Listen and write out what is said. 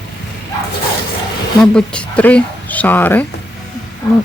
Мабуть, три шари. Ну,